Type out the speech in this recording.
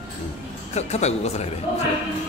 うん、肩動かさないで。